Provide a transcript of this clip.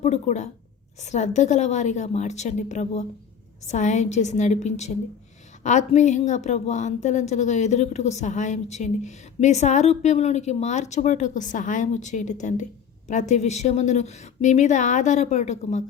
కూడా శ్రద్ధ గలవారిగా మార్చండి ప్రభువ. సహాయం చేసి నడిపించండి. ఆత్మీయంగా ప్రభువ అంతలంతలుగా ఎదుర్కొటకు సహాయం చేయండి. మీ సారూప్యంలోనికి మార్చబడుటకు సహాయం చేయండి తండ్రి. ప్రతి విషయమందును మీ మీద ఆధారపడుటకు మాకు.